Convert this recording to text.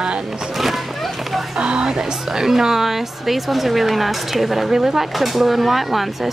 Oh, they're so nice. These ones are really nice too, but I really like the blue and white ones. They're